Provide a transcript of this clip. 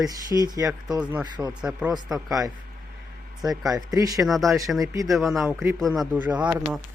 Блищить, як хто зна що. Це просто кайф. Це кайф. Тріщина далі не піде, вона укріплена дуже гарно.